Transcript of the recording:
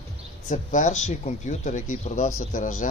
Це перший комп'ютер, який продався тиражем.